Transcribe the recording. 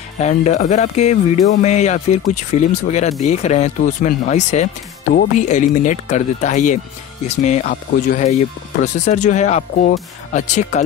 And अगर आपके video में या फिर कुछ फिल्म्स वगैरह देख रहे हैं तो उसमें नॉइस है तो वो भी एलिमिनेट कर देता है ये। इसमें आपको जो है ये प्रोसेसर जो है आपको अच्छे